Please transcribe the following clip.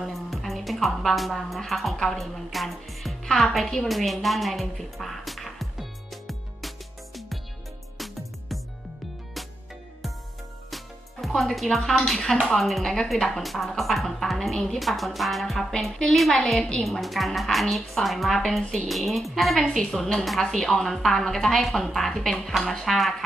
หนึ่งอันนี้เป็นของบางๆนะคะ ของเกาหลีเหมือนกัน ทาไปที่บริเวณด้านในริมฝีปากค่ะ ทุกคนตะกี้เราข้ามไปขั้นตอนหนึ่งนั่นก็คือดัดขนตาแล้วก็ปัดขนตานั่นเองที่ปัดขนตานะคะ เป็น Lily by Red อีกเหมือนกันนะคะ อันนี้สอยมาเป็นสีน่าจะเป็นสี01นะคะ สีออกน้ำตาลมันก็จะให้ขนตาที่เป็นธรรมชาติค่ะ